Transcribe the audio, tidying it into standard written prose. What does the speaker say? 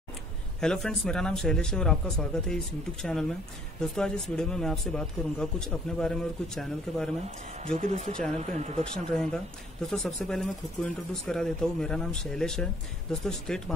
Hello friends, मेरा नाम शैलेश है और आपका स्वागत है इस यूट्यूब चैनल में। दोस्तों आज इस वीडियो में मैं आपसे बात करूंगा कुछ अपने बारे में और कुछ चैनल के बारे में, जो कि दोस्तों चैनल का इंट्रोडक्शन रहेगा। दोस्तों सबसे पहले मैं खुद को इंट्रोड्यूस करा देता हूँ। मेरा नाम शैलेश है। दोस्तों स्टेट।